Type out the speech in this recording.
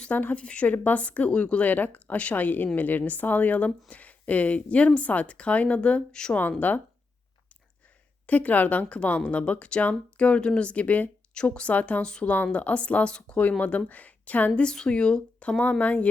Üstten hafif şöyle baskı uygulayarak aşağıya inmelerini sağlayalım. Yarım saat kaynadı şu anda. Tekrardan kıvamına bakacağım. Gördüğünüz gibi çok zaten sulandı. Asla su koymadım. Kendi suyu tamamen.